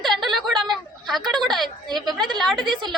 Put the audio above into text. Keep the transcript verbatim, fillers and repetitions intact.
ఎండలో కూడా మేము అక్కడ కూడా ఎప్పుడైతే లాఠీ తీసి.